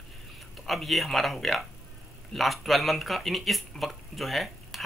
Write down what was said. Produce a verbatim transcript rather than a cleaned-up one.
तो अब ये हमारा हो गया last twelve month का, यानी इस वक्त जो है।